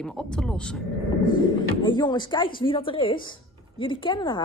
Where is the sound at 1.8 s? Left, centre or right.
Centre.